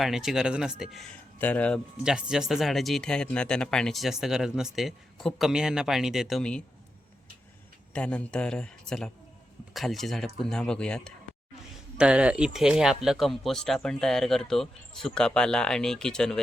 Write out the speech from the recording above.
पाण्याची गरज नसते. तर जास्तीत जास्त झाडं जी इथे आहेत ना, त्यांना पाण्याची जास्त गरज नसते. खूप कमी ह्यांना पाणी देतो मी. त्यानंतर चला, खालची झाडं पुन्हा बघूयात. तर इथे हे आपलं कंपोस्ट आपण तयार करतो, सुकापाला आणि किचन.